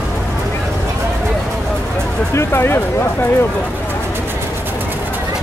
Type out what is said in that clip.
O trio tá aí, o negócio tá aí, pô.